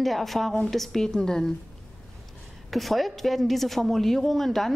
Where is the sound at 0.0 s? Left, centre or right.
Centre.